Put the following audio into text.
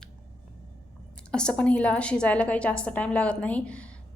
असं पण हिला शिजायला काही जास्त टाईम लागत नाही.